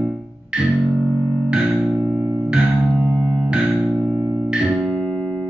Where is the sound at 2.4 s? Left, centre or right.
Centre.